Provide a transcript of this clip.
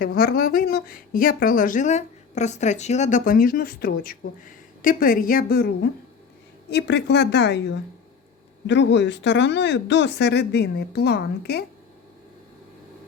В горловину я проложила, прострочила допоміжну строчку. Тепер я беру і прикладаю другою стороною до середини планки.